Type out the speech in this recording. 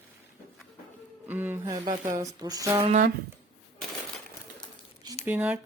Herbata rozpuszczalna. Szpinak.